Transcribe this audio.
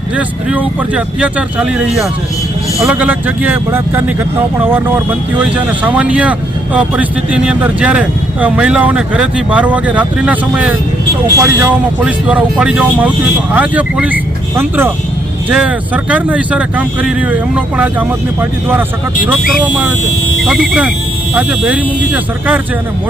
જે સ્ત્રીઓ ઉપર જે અત્યાચાર ચાલી રહ્યા છે, અલગ અલગ જગ્યાએ બળાત્કારની ઘટનાઓ પણ અવારનવાર બનતી હોય છે અને સામાન્ય પરિસ્થિતિની અંદર જ્યારે મહિલાઓને ઘરેથી 12 વાગે રાત્રિના સમયે ઉપાડી જવામાં, પોલીસ દ્વારા ઉપાડી જવામાં આવતી હોય, તો આ જે પોલીસ તંત્ર જે સરકારના ઇશારે કામ કરી રહ્યું હોય, એમનો પણ આજે આમ આદમી પાર્ટી દ્વારા સખત વિરોધ કરવામાં આવે છે. તદુપરાંત આજે બહેરી મૂંગી જે સરકાર છે અને